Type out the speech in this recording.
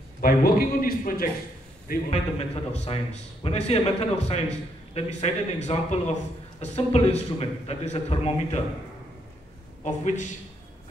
By working on these projects, they apply the method of science. When I say a method of science, let me cite an example of a simple instrument, that is a thermometer, of which